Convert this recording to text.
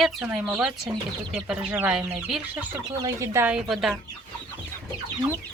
Це наймолодшенькі, тут я переживаю найбільше, щоб була їда і вода. Ну,